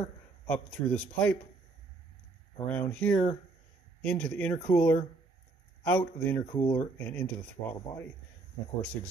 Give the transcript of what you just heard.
Up through this pipe, around here, into the intercooler, out of the intercooler, and into the throttle body. And of course, the